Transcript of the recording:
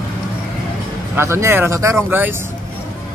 Rasanya ya rasa terong guys.